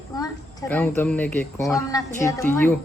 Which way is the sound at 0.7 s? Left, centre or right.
Centre.